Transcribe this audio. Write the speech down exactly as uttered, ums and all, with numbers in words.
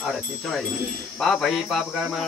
आरती चढाइदिनु। पाप है पाप कर्म।